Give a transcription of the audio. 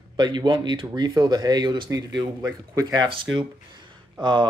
But you won't need to refill the hay. You'll just need to do like a quick half scoop.